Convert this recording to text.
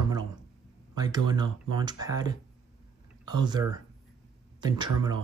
Terminal. Might go in a launchpad other than terminal.